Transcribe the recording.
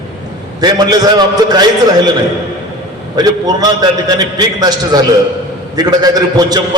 ते म्हणले, साहेब, आमचं काहीच राहिलं नाही, म्हणजे पूर्ण त्या ठिकाणी पीक नष्ट झालं. तिकडे काहीतरी पोचंबा.